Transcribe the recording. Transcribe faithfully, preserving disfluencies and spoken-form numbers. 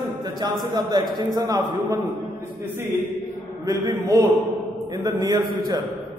The chances of the extinction of human species will be more in the near future.